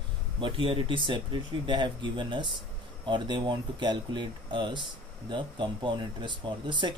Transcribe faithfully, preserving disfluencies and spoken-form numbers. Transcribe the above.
But here it is separately they have given us, or they want to calculate us the compound interest for the second.